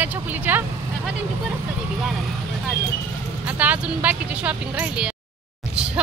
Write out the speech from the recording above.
छकुलीच्या. आता अजून बाकीची शॉपिंग राहिली आहे.